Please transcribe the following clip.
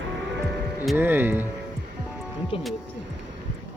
예. 0점이었지?